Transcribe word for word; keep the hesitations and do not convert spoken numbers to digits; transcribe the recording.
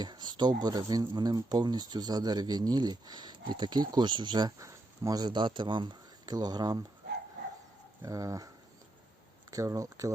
Стовбури, він, вони повністю задерев'янілі. І такий кущ вже може дати вам кілограм, е, кіло-